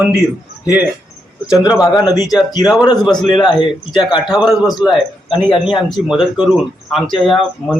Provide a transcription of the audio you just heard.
मंदिर हे चंद्रभागा नदीच्या तीरावरच बसलेलं आहे, तिच्या काठावरच बसलं आहे आणि यांनी आमची मदत करून आमच्या या.